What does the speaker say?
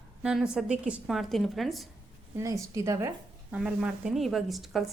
ನಾನು ಸದ್ಯಕ್ಕೆ ಇಷ್ಟು ಮಾಡ್ತೀನಿ ಫ್ರೆಂಡ್ಸ್, ಇನ್ನು ಇಷ್ಟಿದ್ದಾವೆ, ಆಮೇಲೆ ಮಾಡ್ತೀನಿ. ಇವಾಗ ಇಷ್ಟು ಕಲಸಿ.